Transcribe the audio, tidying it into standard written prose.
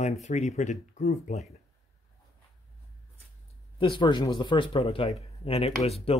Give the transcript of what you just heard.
3D printed groove plane. This version was the first prototype, and it was built